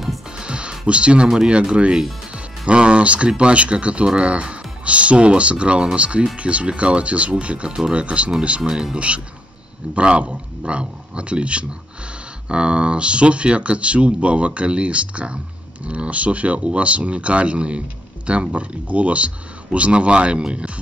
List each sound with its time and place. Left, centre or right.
0.4 s music: right
1.5 s speech: right
8.6 s speech: centre
9.9 s speech: right